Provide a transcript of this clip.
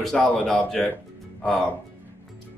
Solid object.